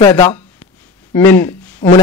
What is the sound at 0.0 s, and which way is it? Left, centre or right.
Speech, centre.